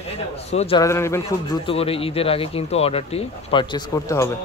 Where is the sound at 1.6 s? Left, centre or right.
Left.